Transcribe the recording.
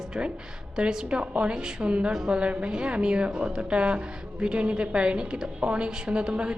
Restaurant. তো রেস্টুরেন্টটা অনেক সুন্দর বলার বাইরে, আমি অতটা ভিডিও নিতে পারিনি, কিন্তু অনেক সুন্দর। তোমরা হয়তো।